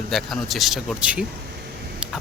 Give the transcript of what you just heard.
দেখানোর চেষ্টা করছি।